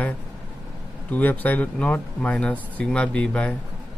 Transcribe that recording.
2 epsilon naught minus sigma b by.